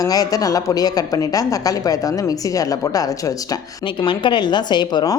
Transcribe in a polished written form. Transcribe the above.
வெங்காயத்தை நல்லா பொடியாக கட் பண்ணிட்டேன். தக்காளி பழத்தை வந்து மிக்ஸி ஜாரில் போட்டு அரைச்சி வச்சுட்டேன். இன்றைக்கி மண்கடாயில் தான் செய்ய போகிறோம்.